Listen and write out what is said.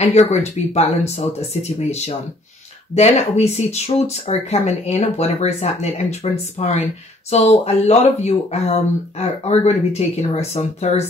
And you're going to be balanced out the situation. Then we see truths are coming in, whatever is happening and transpiring. So a lot of you are going to be taking a rest on Thursday.